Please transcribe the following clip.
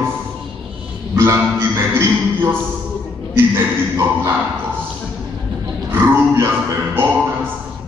Blanquinegrindios y negritos blancos, rubias bembonas.